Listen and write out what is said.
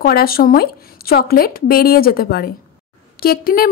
করার সময় চকলেট বেরিয়ে যেতে পারে। কেক টিনের।